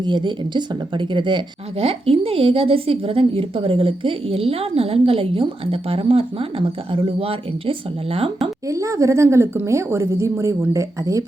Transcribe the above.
என்று சொல்லப்படுகிறது. ஆக இந்த ஏகாதசி விரதம் இருப்பவர்களுக்கு எல்லா நலன்களையும் அந்த பரமாத்மா நமக்கு அருளுவார் என்றே சொல்லலாம். எல்லா விரதங்களுக்குமே ஒரு விதிமுறை உண்டு. அதே